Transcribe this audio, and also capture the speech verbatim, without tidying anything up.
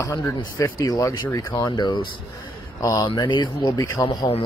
hundred fifty luxury condos. Uh, many will become homeless.